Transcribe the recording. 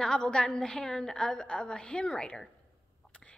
Novel got in the hand of a hymn writer.